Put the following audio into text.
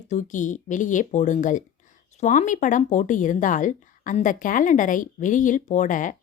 தூக்கி வெளியே போடுங்கள். சுவாமி படம் போட்டு இருந்தால் அந்த கேலண்டரை வெளியில் போட.